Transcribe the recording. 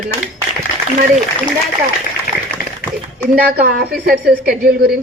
మరి ఇందాక officers schedule గురించి.